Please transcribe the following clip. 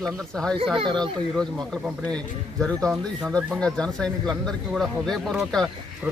అందరి సహాయ సహకారాలతో ఈరోజు మొక్కల పంపిణీ జరుగుతూ ఉంది. ఈ సందర్భంగా జన సైనికులందరికీ కూడా హృదయపూర్వక.